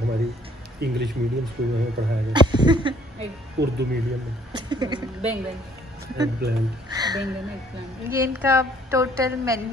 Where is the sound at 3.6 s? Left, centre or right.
Right.